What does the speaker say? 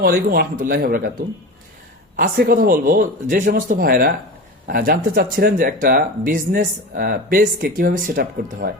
আলাইকুম রহমতুল্লাহি বারাকাতু। আজকে কথা বলবো যে সমস্ত ভাইরা জানতে চাচ্ছিলেন যে একটা বিজনেস পেজকে কিভাবে সেট আপ করতে হয়।